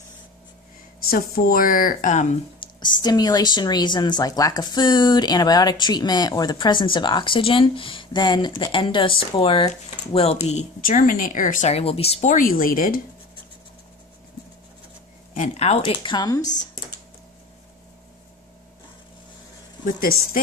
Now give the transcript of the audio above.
So for stimulation reasons like lack of food, antibiotic treatment, or the presence of oxygen, then the endospore will be germinate, or sorry, will be sporulated, and out it comes with this thick